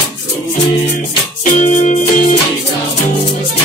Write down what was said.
Шумит.